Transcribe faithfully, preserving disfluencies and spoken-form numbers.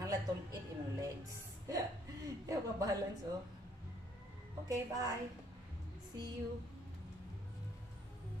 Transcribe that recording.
Tul-id imong legs. Yung balance, oh. Okay, bye. See you.